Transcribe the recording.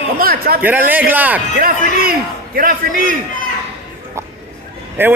Come on, chop. Get a leg lock. Get off your knees. Get off your knees. Hey,